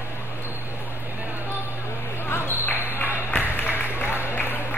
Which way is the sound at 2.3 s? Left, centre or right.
Left.